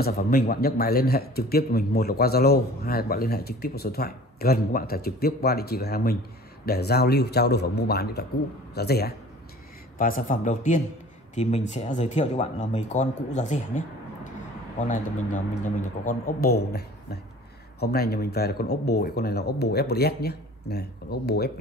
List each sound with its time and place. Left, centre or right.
0.0 s a man's voice: left